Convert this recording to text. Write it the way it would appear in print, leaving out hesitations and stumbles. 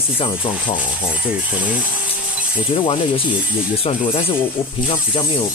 似这样的状况哦，吼，这个可能我觉得玩的游戏也算多，但是我平常比较没有。